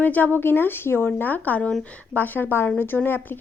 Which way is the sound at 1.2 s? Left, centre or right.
Left.